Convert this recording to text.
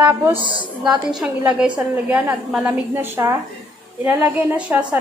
Tapos natin siyang ilagay sa lalagyan at malamig na siya. Ilalagay na siya sa